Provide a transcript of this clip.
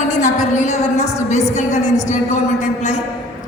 నా పేరు లీలా వర్ణ. సో బేసికల్గా నేను state government employee.